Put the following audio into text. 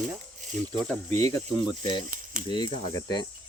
ನಿಮ್ಮ ತೋಟ ಬೇಗ ತುಂಬುತ್ತೆ, ಬೇಗ ಆಗುತ್ತೆ.